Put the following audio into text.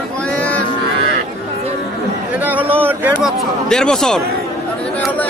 এটা হলো 1.5 বছর। 1.5 বছর। এটা হলো।